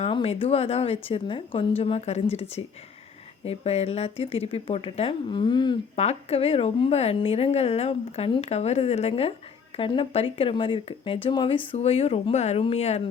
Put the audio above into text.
நான் மெதுவாக தான் வச்சுருந்தேன், கொஞ்சமாக கரிஞ்சிடுச்சு. இப்போ எல்லாத்தையும் திருப்பி போட்டுட்டேன். பார்க்கவே ரொம்ப நிறங்கள்லாம் கண் கவருது இல்லைங்க, கண்ணை பறிக்கிற மாதிரி இருக்குது. நிஜமாவே சுவையும் ரொம்ப அருமையாக இருந்துச்சு.